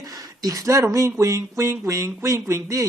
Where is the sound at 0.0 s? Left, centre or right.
Right.